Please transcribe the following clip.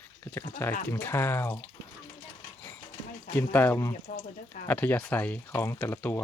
ก็จะกระจายกินข้าว กินตาม อัธยาศัยของแต่ละตัว